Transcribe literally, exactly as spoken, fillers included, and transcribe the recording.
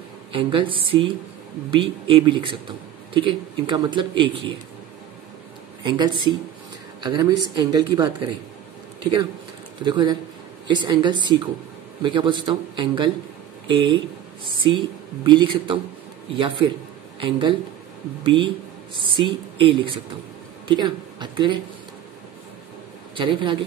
Angle C B A भी लिख सकता हूँ, ठीक है। इनका मतलब एक ही है। एंगल सी, अगर हम इस एंगल की बात करें, ठीक है ना, तो देखो इधर इस एंगल सी को मैं क्या बोल सकता हूँ, angle A C B लिख सकता हूँ या फिर angle B C A लिख सकता हूँ, ठीक है ना। बात क्लियर है, चलें फिर आगे।